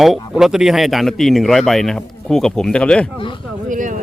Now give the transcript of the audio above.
เอาลอตเตอรี่ให้อาจารย์นตรี100ใบนะครับ คู่กับผมนะครับเด้อ